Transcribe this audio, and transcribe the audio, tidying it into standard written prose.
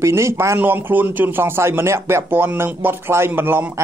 នេះបាននាំខ្លួនជនសង្ស័យម្នាក់ពាក់ព័ន្ធនឹងបទក្លែងបន្លំ។